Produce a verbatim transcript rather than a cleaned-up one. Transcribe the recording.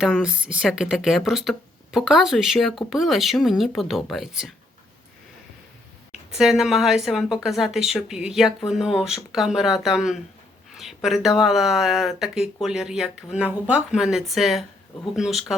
Там всяке таке. Я просто показую, що я купила, що мені подобається. Це я намагаюся вам показати, щоб як воно, щоб камера там передавала такий колір, як на губах. У мене це губнушка.